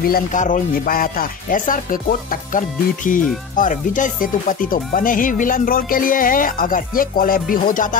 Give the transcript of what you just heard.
Villain का role निभाया था, SRK को टक्कर दी थी। और विजय सेतुपति तो बने ही विलन रोल के लिए है। अगर ये कोलैब भी हो जाता।